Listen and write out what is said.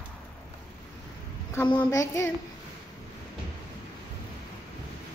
Come on back in.